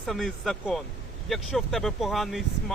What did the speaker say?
Закон. Якщо в тебе поганий смак.